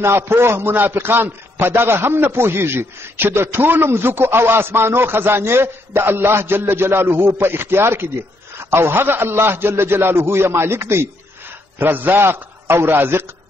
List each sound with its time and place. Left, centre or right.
0.0 s a man's voice: right